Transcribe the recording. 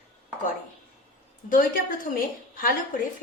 করে। দইটা প্রথমে ভালো করে।